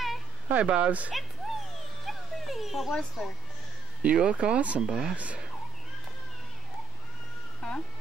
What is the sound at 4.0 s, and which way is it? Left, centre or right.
Speech, right.